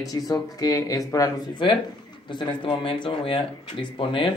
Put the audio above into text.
Hechizo que es para Lucifer. Entonces en este momento me voy a disponer.